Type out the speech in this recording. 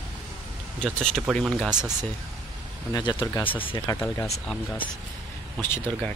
যথেষ্ট পরিমাণ গাছ আছে, অনেক জাতর গাছ আছে, কাঁঠাল গাছ, আম গাছ, মসজিদর গাছ।